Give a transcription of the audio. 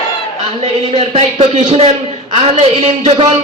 আহলে ইলমের দায়িত্ব কি শুনেন? আহলে ইলম যখন